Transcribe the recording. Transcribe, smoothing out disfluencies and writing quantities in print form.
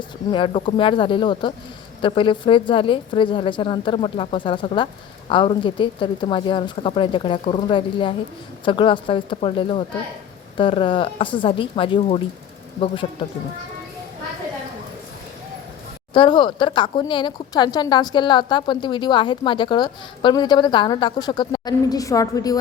डोकं मॅड झालेलं होतं. तर पहिले फ्रेश झाले. फ्रेश झाल्याच्या नंतर म्हटलं हा पसारा सगळा आवरून घेते. तर इथं माझी अनुष्का कपड्यांच्या घड्या करून राहिलेली आहे. सगळं अस्ताव्यस्त पडलेलं होतं. तर असं झाली माझी होळी, बघू शकता तुम्ही. तर हो, तर काकूंनी आहे ना खूप छान छान डान्स केलेला होता, पण ते व्हिडिओ आहेत माझ्याकडं, पण मी त्याच्यामध्ये गाणं टाकू शकत नाही. पण मी जे शॉर्ट व्हिडिओ.